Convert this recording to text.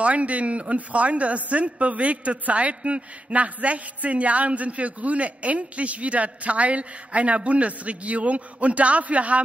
Freundinnen und Freunde, es sind bewegte Zeiten. Nach 16 Jahren sind wir Grüne endlich wieder Teil einer Bundesregierung. Und dafür haben